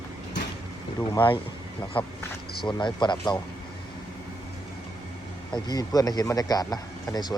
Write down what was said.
ดูไม้นะครับสวนไม้ประดับเรา ให้พี่เพื่อนได้เห็นบรรยากาศนะภายในสวน